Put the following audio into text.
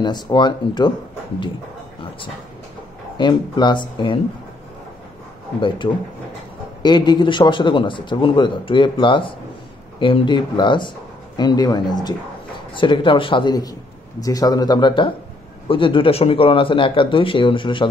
Minus one into d। আচ্ছা, m plus n by two a d কিন্তু সবার সাথে গুণ আছে। আচ্ছা, গুণ করে দাও, two a plus m d plus n d minus d। সেটাকে আমরা সাজিয়ে লিখি, যে সাধারণত আমরা একটা ওই যে দুইটা সমীকরণ আছে না, এক আর দুই, সেই অনুসারে।